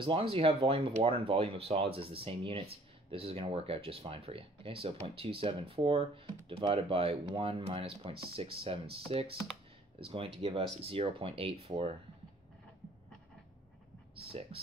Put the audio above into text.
As long as you have volume of water and volume of solids as the same units, this is going to work out just fine for you. Okay, so 0.274 divided by 1 minus 0.676 is going to give us 0.846.